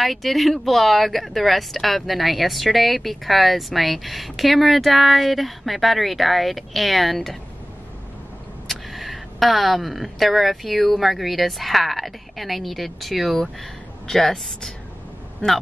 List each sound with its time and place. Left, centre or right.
0.0 s speech: centre
8.6 s speech: centre
15.4 s speech: centre